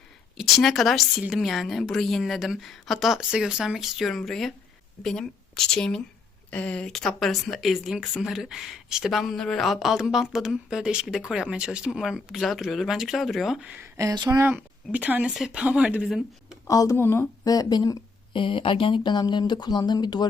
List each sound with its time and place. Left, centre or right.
0.3 s speech: centre
13.6 s speech: centre
13.8 s speech: right
14.1 s speech: right
14.5 s speech: centre
15.3 s speech: centre
15.6 s speech: centre
16.6 s speech: left
17.0 s speech: left
17.4 s speech: left
18.3 s speech: left